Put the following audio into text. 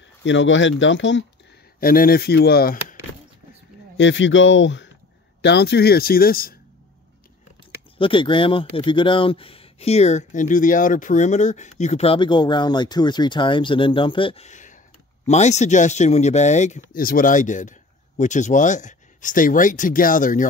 You know, go ahead and dump them. And then if you go down through here, see this? Look at Grandma. If you go down here and do the outer perimeter, you could probably go around like 2 or 3 times and then dump it. My suggestion when you bag is what I did, which is what? Stay right together and you're